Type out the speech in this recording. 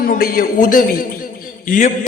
உதவி.